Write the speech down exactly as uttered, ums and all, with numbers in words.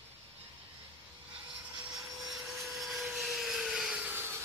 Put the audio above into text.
(no speech)